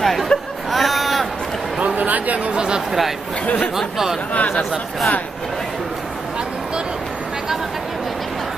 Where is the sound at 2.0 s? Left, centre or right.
Right.